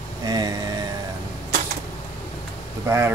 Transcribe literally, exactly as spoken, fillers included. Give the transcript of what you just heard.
And the battery.